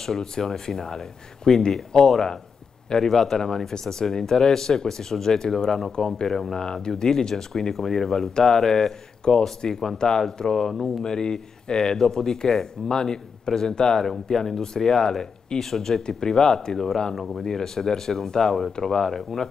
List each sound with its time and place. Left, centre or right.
0.0 s speech: centre
17.1 s speech: centre
17.5 s speech: centre